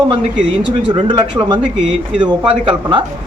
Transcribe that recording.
మందికి ఇంచుమించు 2 లక్షల మందికి ఇది ఉపాధి కల్పన.